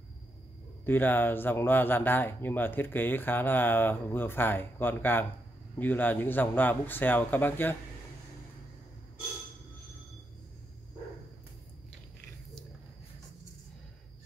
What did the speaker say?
Tuy là dòng loa dàn đại nhưng mà thiết kế khá là vừa phải, gọn gàng như là những dòng loa bookshelf các bác nhé.